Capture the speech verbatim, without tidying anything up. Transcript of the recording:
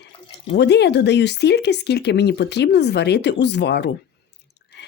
Води я додаю стільки, скільки мені потрібно зварити узвару.